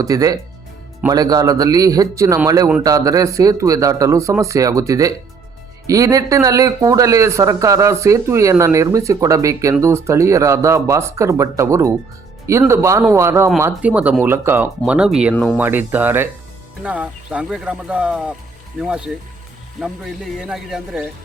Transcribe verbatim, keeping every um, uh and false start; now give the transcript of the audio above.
ಆಗುತ್ತಿದೆ. ಮಳೆಗಾಲದಲ್ಲಿ ಹೆಚ್ಚಿನ ಮಳೆ ಉಂಟಾದರೆ ಸೇತುವೆ ದಾಟಲು ಸಮಸ್ಯೆಯಾಗುತ್ತಿದೆ. ಈ ನಿಟ್ಟಿನಲ್ಲಿ ಕೂಡಲೇ ಸರ್ಕಾರ ಸೇತುವೆಯನ್ನು ನಿರ್ಮಿಸಿಕೊಡಬೇಕೆಂದು ಸ್ಥಳೀಯರಾದ ಭಾಸ್ಕರ್ ಭಟ್ ಅವರು ಇಂದು ಭಾನುವಾರ ಮಾಧ್ಯಮದ ಮೂಲಕ ಮನವಿಯನ್ನು ಮಾಡಿದ್ದಾರೆ. ಸಾಂಗ್ವೆ ಗ್ರಾಮದ ನಿವಾಸಿ. ನಮ್ಮದು ಇಲ್ಲಿ ಏನಾಗಿದೆ ಅಂದರೆ.